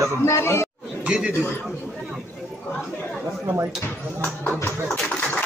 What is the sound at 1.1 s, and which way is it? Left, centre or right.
Speech, centre.